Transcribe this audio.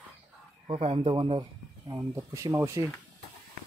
Hope I am the owner and the Pushi Maushi.